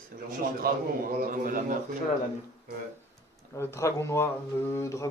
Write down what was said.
C'est vraiment un dragon, hein, voilà, la mère. Voilà, la mieux. Ouais. Dragon noir, le dragon.